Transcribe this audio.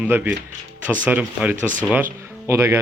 Bir tasarım haritası var. O da